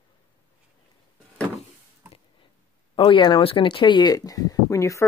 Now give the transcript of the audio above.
Oh yeah, and I was going to tell you, when you